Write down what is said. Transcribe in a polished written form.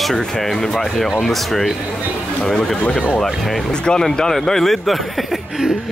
Sugar cane right here on the street. I mean, look at all that cane. He's gone and done it. No lid though.